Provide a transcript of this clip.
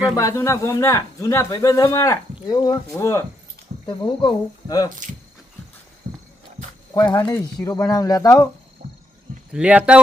બાજુના ગોમના જૂના ભાઈબંધ હે મારા. એવું હે? હોવે. તે હું કહું, હા. કોઈ હા નહીં, શીરો બનાવ લેતા આવો. લેતા.